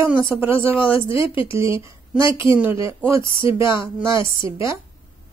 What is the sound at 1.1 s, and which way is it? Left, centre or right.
Speech, centre.